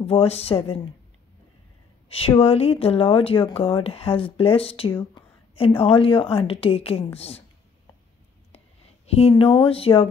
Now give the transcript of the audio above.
Verse 7. Surely the Lord your God has blessed you in all your undertakings. He knows your